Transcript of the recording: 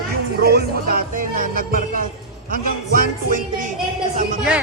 Yung role mo dati na nagmarka hanggang 1, 2, and 3 kasama ka.